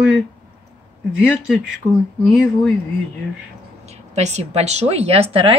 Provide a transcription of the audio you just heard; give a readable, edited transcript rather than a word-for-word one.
Веточку не увидишь. Спасибо большое. Я стараюсь.